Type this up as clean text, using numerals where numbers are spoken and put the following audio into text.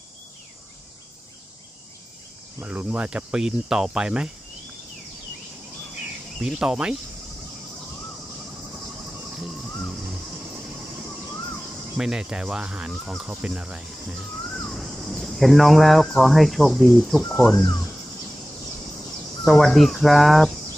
มาลุ้นว่าจะปีนต่อไปไหม ปีนต่อไหม ไม่แน่ใจว่าอาหารของเขาเป็นอะไรนะ เห็นน้องแล้วขอให้โชคดีทุกคน สวัสดีครับ